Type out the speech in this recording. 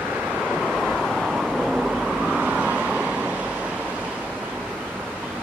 (no speech)